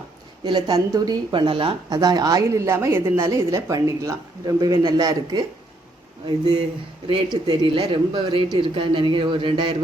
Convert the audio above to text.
இதில் தந்தூரி பண்ணலாம். அதான் ஆயில் இல்லாமல் எதுனாலும் இதில் பண்ணிக்கலாம். ரொம்பவே நல்லா இருக்குது. இது ரேட்டு தெரியல, ரொம்ப ரேட்டு இருக்காதுன்னு நினைக்கிறேன். ஒரு 2000.